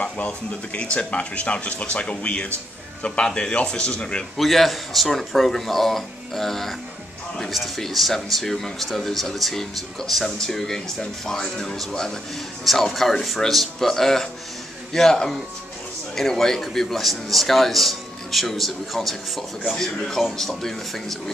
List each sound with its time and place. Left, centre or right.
0.9 s speech: left
4.4 s speech: centre